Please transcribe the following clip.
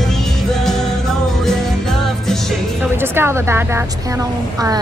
So we just got all the Bad Batch panel.